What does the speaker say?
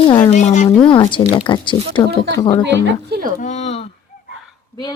আর মামনিও আছে, দেখাচ্ছি, একটু অপেক্ষা করো তোমরা।